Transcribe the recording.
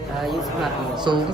อายุ15ปีครับ สูง